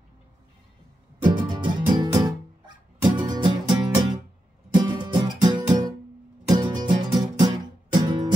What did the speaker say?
(no speech)